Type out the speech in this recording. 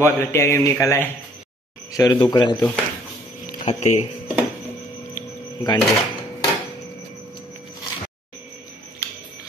बहुत घटिया गेम निकाला है। सर दुख रहा है तो खाते गांजे।